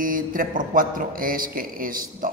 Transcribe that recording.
3 por 4 es que es 2.